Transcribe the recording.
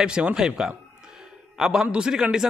575 का। अब हम दूसरी कंडीशन।